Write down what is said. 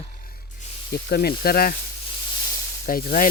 एक कमेंट करा. काही राहिलं.